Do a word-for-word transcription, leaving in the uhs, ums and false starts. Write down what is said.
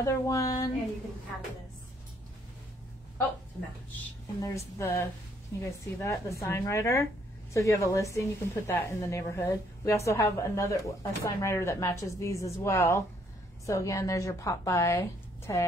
Another one. And you can add this. Oh, to match. And there's the, can you guys see that? The sign writer. So if you have a listing, you can put that in the neighborhood. We also have another a sign writer that matches these as well. So again, there's your pop by tag.